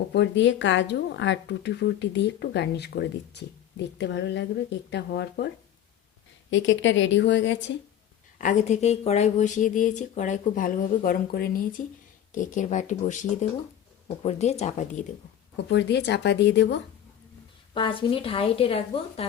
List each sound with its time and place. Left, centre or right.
0.1 s speech: left
6.5 s speech: left
8.4 s speech: left
15.7 s speech: left
17.7 s speech: centre